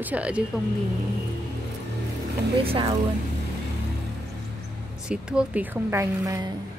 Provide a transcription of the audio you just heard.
Trợ chứ không thì không biết sao luôn. Xịt thuốc thì không đành mà.